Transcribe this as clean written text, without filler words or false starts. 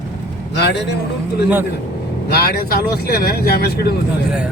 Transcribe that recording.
गाड्या नाही म्हणून तुला गाड्या चालू असल्या ना जामेशकडे होती.